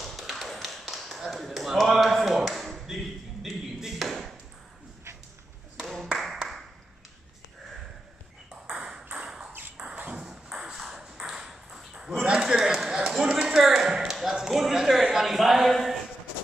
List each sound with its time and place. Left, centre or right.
0.0 s tap: centre
3.4 s ping: centre
5.8 s clapping: centre
8.6 s ping: centre
9.9 s ping: right
10.2 s ping: centre
14.3 s a sound: centre